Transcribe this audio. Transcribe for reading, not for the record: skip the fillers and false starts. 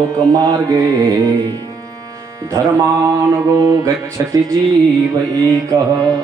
मार्गे धर्मानुगो गच्छति जीव एकः।